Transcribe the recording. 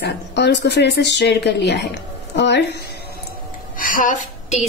साथ और उसको फिर ऐसे श्रेड कर लिया है। और हाफ टी।